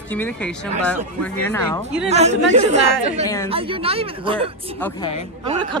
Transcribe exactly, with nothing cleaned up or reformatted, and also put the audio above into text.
Communication, but we're here now. You didn't have to mention that. And you're not even we're okay. I'm gonna cut.